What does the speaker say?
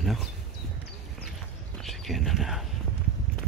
هنا اش كاين هنا؟